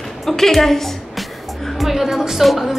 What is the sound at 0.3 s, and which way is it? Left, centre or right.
Speech, centre.